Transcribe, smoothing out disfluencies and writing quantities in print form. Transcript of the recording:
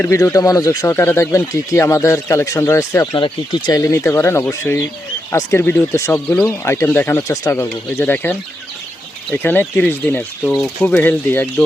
ভিডিওটা মনোযোগ সহকারে দেখবেন কি কি আমাদের কালেকশন রয়েছে, আপনারা কি কি চাইলে নিতে পারেন। অবশ্যই আজকের ভিডিওতে সবগুলো আইটেম দেখানোর চেষ্টা করব। এই যে দেখেন, এখানে 30 দিনের, তো খুবই হেলদি, একদম।